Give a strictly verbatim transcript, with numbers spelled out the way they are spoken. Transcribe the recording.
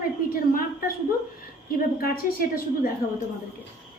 পিঠের মাপটা শুধু কীভাবে কাটছি সেটা শুধু দেখাবো তোমাদেরকে।